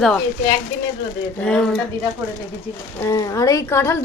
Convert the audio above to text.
দেওয়া। একদিনের রোদে ওটা দিদা করে রেখেছিল। হ্যাঁ, আর এই কাঁঠাল।